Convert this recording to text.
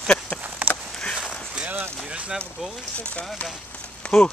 Yeah, he doesn't have a goalie stick on. Who?